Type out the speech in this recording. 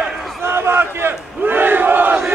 Slovakia!